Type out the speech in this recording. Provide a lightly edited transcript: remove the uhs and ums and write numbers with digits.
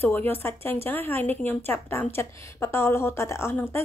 ស្រួលយកសាច់ចេញអញ្ចឹងហើយនេះខ្ញុំចាប់ផ្ដើមចិតបន្តរហូតតែអស់ហ្នឹងទៅ។